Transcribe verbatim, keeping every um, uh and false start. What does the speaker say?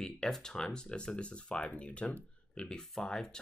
Be F times, let's say this is five Newton, will be five.